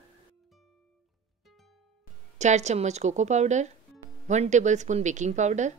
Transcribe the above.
4 चम्मच cocoa powder, 1 tablespoon baking powder.